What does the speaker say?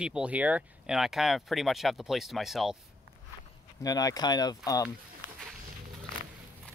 People here, and I kind of pretty much have the place to myself. And then I kind of